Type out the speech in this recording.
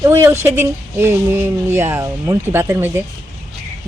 ওই সেদিন এই মন কি বাতের মধ্যে।